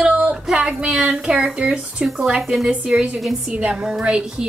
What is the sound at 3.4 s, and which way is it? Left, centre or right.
A woman's voice, centre.